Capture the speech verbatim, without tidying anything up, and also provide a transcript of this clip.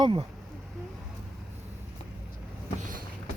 Mâm.